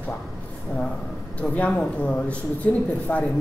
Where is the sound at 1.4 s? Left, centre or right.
Centre.